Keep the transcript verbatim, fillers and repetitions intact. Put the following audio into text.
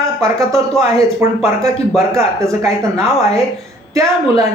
परका तर तो आहेच, पण परका की बरका त्याचं काय तर नाव आहे. त्या मुलाने.